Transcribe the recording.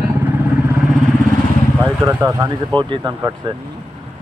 Bike रहता आसानी से पहुँच जैतन खट से।